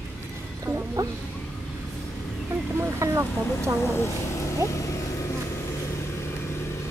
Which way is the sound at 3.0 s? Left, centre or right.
Right.